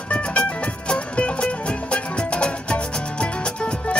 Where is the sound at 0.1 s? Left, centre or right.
Left.